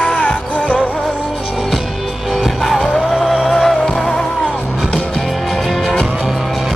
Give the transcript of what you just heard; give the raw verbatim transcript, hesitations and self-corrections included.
Could hold you in my arms.